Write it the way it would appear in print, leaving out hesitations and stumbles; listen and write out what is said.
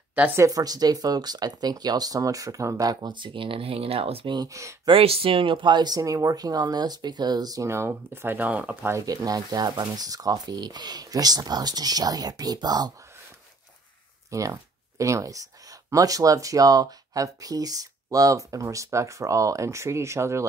That's it for today, folks. I thank y'all so much for coming back once again and hanging out with me. Very soon, you'll probably see me working on this because, you know, if I don't, I'll probably get nagged at by Mrs. Coffee. You're supposed to show your people. You know, anyways, much love to y'all. Have peace, love, and respect for all, and treat each other like